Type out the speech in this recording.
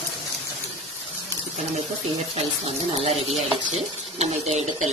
இப்போ நம்மளுக்கு finger fries வந்து நல்லா ரெடி ஆயிடுச்சு. நம்ம இதை எடுத்துடலாம்.